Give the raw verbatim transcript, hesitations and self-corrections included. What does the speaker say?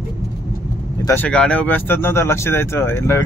इथं अशा गाड्या उभ्या असतात ना, तर लक्ष द्यायचं यांना.